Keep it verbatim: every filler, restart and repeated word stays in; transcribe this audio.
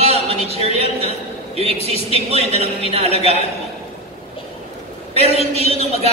Managerial na. Yung existing mo, yun na lang ang inaalagaan mo. Pero hindi yun ang mag